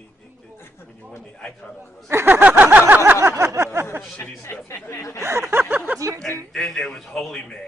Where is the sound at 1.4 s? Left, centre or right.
Centre.